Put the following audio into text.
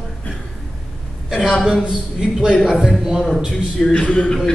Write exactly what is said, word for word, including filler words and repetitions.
It happens. He played, I think, one or two series. He didn't play.